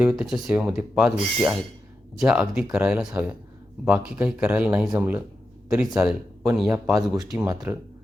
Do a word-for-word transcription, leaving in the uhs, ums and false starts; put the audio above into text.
देवतेच्या सेवेमध्ये पाच गोष्टी आहेत ज्या अगदी करायलाच हव्या. बाकी काही करायला नाही जमलं तरी चालेल, पण या पाच गोष्टी मात्र.